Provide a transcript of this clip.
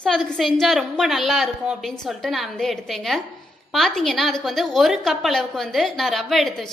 So அதுக்கு செஞ்சால் ரொம்ப நல்லா இருக்கும் அப்படின்னு சொல்லிட்டு நான் வந்து எடுத்தேங்க. பார்த்தீங்கன்னா அதுக்கு வந்து ஒரு கப் அளவுக்கு வந்து நான் ரவை எடுத்து.